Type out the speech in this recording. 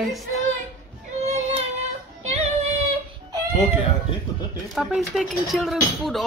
Okay, I take it. Papa is taking children's food.